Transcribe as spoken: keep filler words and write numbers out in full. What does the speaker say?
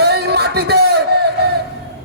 এই মাটিতে।